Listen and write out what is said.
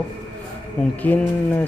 Mungkin.